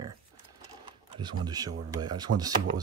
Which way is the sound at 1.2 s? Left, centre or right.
Centre.